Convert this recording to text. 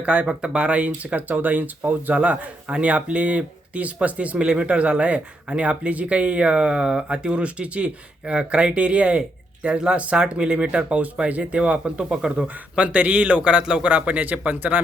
काय फक्त 12 इंच का 14 इंच पाऊस झाला आणि आपली 30-35 मिलीमीटर झाला आहे आणि आपली जी काही अतिवृष्टीची क्रायटेरिया आहे त्याला 60 मिलीमीटर पाऊस पाहिजे, तेव्हा आपण तो पकडतो. पण तरीही लवकरात लवकर आपण याचे पंचनामे.